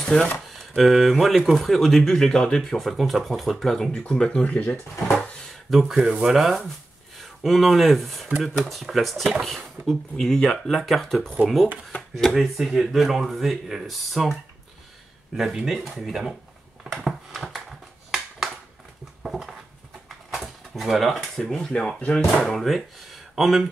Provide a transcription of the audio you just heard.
Moi, les coffrets, au début, je les gardais, puis en fin de compte, ça prend trop de place, donc du coup, maintenant, je les jette. Donc voilà, on enlève le petit plastique, où il y a la carte promo. Je vais essayer de l'enlever sans l'abîmer, évidemment. Voilà, c'est bon, j'ai réussi à l'enlever. En même